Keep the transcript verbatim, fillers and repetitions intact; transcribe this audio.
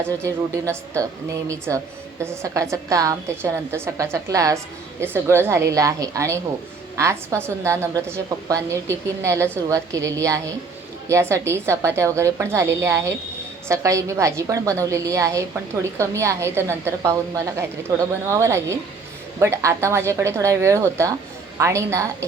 जे रुटीन असतं नेहमीचं, जसं सकाळचं काम, त्याच्यानंतर सकाळचा क्लास, ते सगळं झालेलं आहे. आणि हो, आजपासून ना नम्रताच्या पप्पांनी टिफिन न्यायला सुरुवात केलेली आहे. यासाठी चपात्या वगैरे पण झालेल्या आहेत. सकाळी मी भाजी पण बनवलेली आहे, पण थोडी कमी आहे, तर नंतर पाहून मला काहीतरी थोडं बनवावं लागेल. बट आता माझ्याकडे थोडा वेळ होता आणि ना.